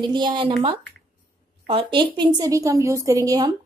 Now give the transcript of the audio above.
लिया है नमक और 1 पिंच से भी कम यूज करेंगे हम।